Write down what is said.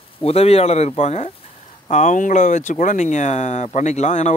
உதவியாளர் இருப்பாங்க, அவங்கள வச்சு கூட நீங்கள் பண்ணிக்கலாம். ஏன்னா